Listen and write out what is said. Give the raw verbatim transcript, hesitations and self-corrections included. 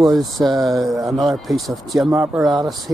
Was uh, another piece of gym apparatus.